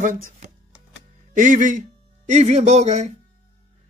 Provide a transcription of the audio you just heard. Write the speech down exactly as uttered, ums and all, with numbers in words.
Eevee. Eevee en Ball Guy.